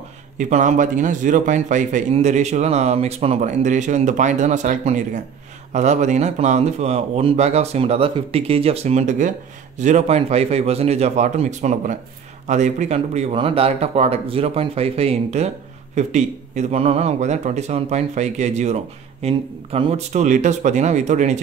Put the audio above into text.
இப்போ நான் பார்த்தீங்கன்னா 0.55 இந்த ரேஷியோவில் நான் மிக்ஸ் பண்ண போகிறேன். இந்த ரேஷியோ, இந்த பாயிண்ட் தான் நான் செலக்ட் பண்ணியிருக்கேன். அதாவது பார்த்தீங்கன்னா இப்போ நான் வந்து one back of cement, அதாவது 50 kg of சிமெண்ட்டுக்கு 0.55% of water mix பண்ண போகிறேன். அதை எப்படி கண்டுபிடிக்க போகிறோம்னா, டேரெக்டாக product 0.55 into 50 இது பண்ணோன்னா நமக்கு பார்த்தீங்கன்னா 27.5 kg வரும். இன் converts to litres பார்த்தீங்கன்னா வித்தவுட் எனி.